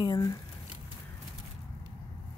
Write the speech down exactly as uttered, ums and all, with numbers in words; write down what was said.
And.